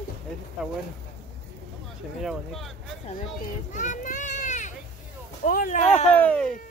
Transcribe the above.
Ese está bueno. Se mira bonito. A ver qué es, pero... ¡Hola! ¡Hey!